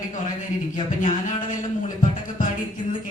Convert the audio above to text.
കുറെ നേരം ഇരിക്കും. അപ്പൊ ഞാൻ അവിടെ വല്ല മൂളിപ്പാട്ടൊക്കെ പാടിയിരിക്കുന്നത്.